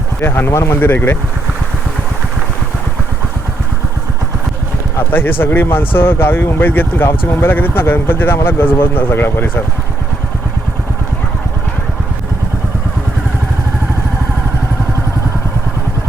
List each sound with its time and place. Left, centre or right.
0.2 s speech: left
5.1 s speech: left